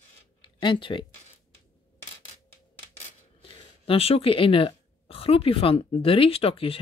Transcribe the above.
En 2. Dan zoek je in een groepje van 3 stokjes.